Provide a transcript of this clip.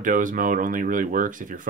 Doze mode only really works if your